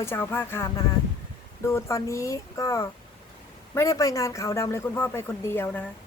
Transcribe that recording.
ชาวผ้าคามนะคะ ดูตอนนี้ก็ ไม่ได้ไปงานขาวดำเลยคุณพ่อไปคนเดียวนะ